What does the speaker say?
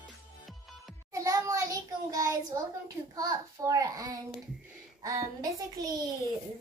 Assalamu alaikum guys, welcome to part 4, and basically.